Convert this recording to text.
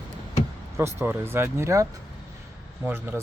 Просторий задній ряд. Можна.